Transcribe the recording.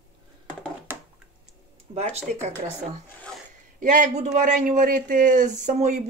Бачите, яка краса. Я як буду вареню варити з самої.